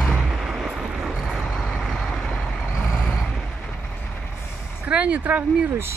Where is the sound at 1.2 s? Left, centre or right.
Centre.